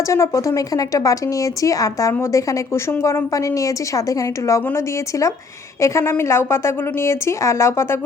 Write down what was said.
জন্য প্রথমে এখানে একটা বাটি নিয়েছি, আর তার মধ্যে এখানে কুসুম গরম পানি নিয়েছি, সাথে এখানে একটু লবণও দিয়েছিলাম। এখানে আমি লাউ পাতাগুলো নিয়েছি, আর লাউ পাতাগুলো।